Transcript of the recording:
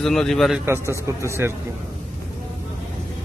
জন্য রিভারের কাজ টাজ করতেছে আর কি।